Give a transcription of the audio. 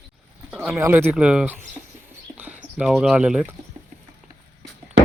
आम्ही आलो आहे तिकडं, गावागाव आलेलो आहेत.